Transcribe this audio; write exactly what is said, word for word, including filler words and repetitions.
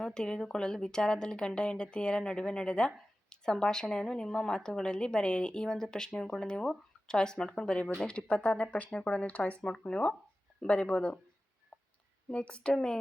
ತಿಳಿದುಕೊಳ್ಳಲು ವಿಚಾರದಲ್ಲಿ ಗಂಡ ಹೆಂಡತಿಯರ ನಡುವೆ ನಡೆದ ಸಂಭಾಷಣೆಯನ್ನು ನಿಮ್ಮ ಮಾತುಗಳಲ್ಲಿ ಬರೆಯಿರಿ. ಈ ಒಂದು ಪ್ರಶ್ನೆಯು ಕೂಡ ನೀವು ಚಾಯ್ಸ್ ಮಾಡ್ಕೊಂಡು ಬರೀಬೋದು. ನೆಕ್ಸ್ಟ್ ಇಪ್ಪತ್ತಾರನೇ ಪ್ರಶ್ನೆ ಕೂಡ ನೀವು ಚಾಯ್ಸ್ ಮಾಡ್ಕೊಂಡು ನೀವು ಬರಿಬೋದು. ನೆಕ್ಸ್ಟ್.